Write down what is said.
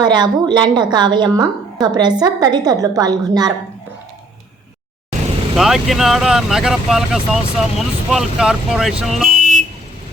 రావు, లండ కావయమ్మ, ప్రసాద్ తదితరులు పాల్గొన్నారు. కాకినాడ నగరపాలక సంస్థ మున్సిపల్ కార్పొరేషన్లో.